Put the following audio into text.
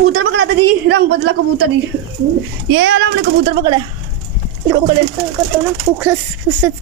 कबूतर पकड़ा था जी, रंग बदला कबूतर जी। ये वाला हमने कबूतर पकड़ा है। पकड़े। करता ना।